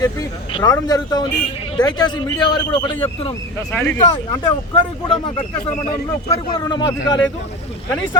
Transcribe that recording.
చెప్పి రావడం జరుగుతూ ఉంది. దయచేసి మీడియా వారికి కూడా ఒకటే చెప్తున్నాం, ఇంకా అంటే ఒక్కరికి కూడా మా ఘట్కేసర్ మండలంలో ఒక్కరికి కూడా రుణమాఫీ కాలేదు. కనీసం.